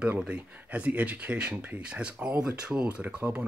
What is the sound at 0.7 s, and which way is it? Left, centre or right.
Speech, right.